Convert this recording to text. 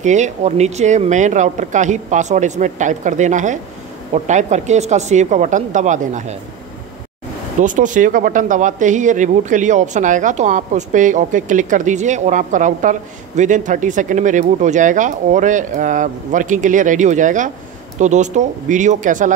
के और नीचे मेन राउटर का ही पासवर्ड इसमें टाइप कर देना है और टाइप करके इसका सेव का बटन दबा देना है। दोस्तों सेव का बटन दबाते ही ये रिबूट के लिए ऑप्शन आएगा, तो आप उस पर ओके क्लिक कर दीजिए और आपका router with in 30 second में रिबूट हो जाएगा और वर्किंग के लिए रेडी हो जाएगा। तो दोस्तों वीडियो कैसा लगा?